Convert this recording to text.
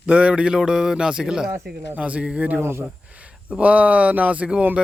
ഇത് എവിടേക്ക് ലോഡ്? നാസിക്കല്ലേ? നാസിക് കയറ്റി പോണത്. ഇപ്പോൾ നാസിക് ബോംബെ.